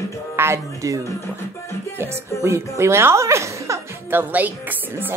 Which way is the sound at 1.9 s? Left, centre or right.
Right.